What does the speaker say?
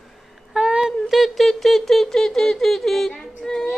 Ha, düt düt düt düt düt düt düt.